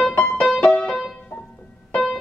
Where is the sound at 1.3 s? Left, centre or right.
Left.